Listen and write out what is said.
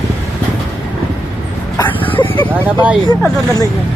Wala na, bay. Ano na lang yan?